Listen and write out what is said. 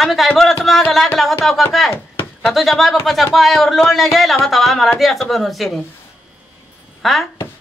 आम्ही काय बळच माग लागला होता का काय? का तुझ्या बायबापाच्या पायावर लोळण्या घ्यायला होता आम्हाला द्यायचं बनवून शेनी? हा.